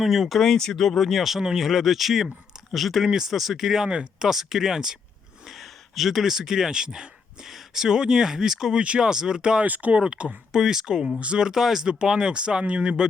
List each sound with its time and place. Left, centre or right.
0.0 s speech: centre
0.4 s speech: centre
3.8 s speech: right
4.3 s speech: centre
5.5 s speech: centre; by 9.6 s right
9.6 s speech: right
10.0 s speech: right
10.6 s speech: centre